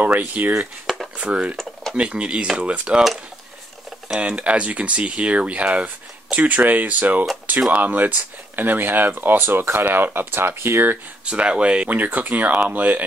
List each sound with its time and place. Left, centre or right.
0.0 s speech: right
0.6 s speech: centre
4.2 s speech: centre; by 11.0 s right
11.2 s speech: centre